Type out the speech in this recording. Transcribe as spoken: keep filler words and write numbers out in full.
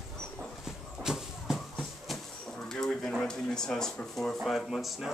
We're good. We've been renting this house for four or five months now.